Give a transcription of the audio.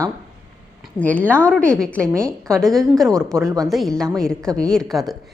எல்லாருடைய வீட்லேயுமே கடுகுங்கிற ஒரு பொருள் வந்து இல்லாமல் இருக்கவே இருக்காது.